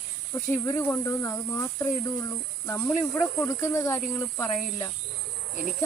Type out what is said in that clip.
പക്ഷെ ഇവർ കൊണ്ടുവന്ന് അത് മാത്രമേ ഇടുള്ളൂ. നമ്മളിവിടെ കൊടുക്കുന്ന കാര്യങ്ങൾ പറയില്ല. എനിക്ക്.